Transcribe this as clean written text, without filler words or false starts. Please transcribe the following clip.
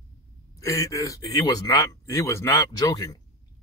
He was not joking.